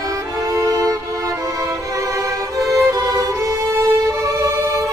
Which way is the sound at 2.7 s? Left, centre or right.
Right.